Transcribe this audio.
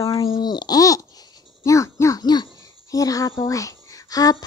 Sorry. No, no, no. I gotta hop away. Hop.